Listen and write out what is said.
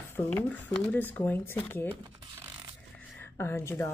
Food. Food is going to get $100.